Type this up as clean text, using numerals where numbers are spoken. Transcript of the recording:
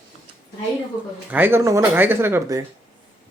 घाई नको करू. घाई करू नको ना, घाई कशाला करते?